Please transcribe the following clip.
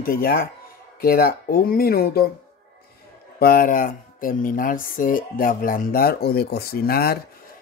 Ya queda un minuto para terminarse de ablandar o de cocinar.